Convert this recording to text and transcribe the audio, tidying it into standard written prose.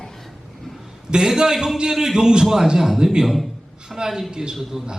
내가 형제를 용서하지 않으면 하나님께서도 나를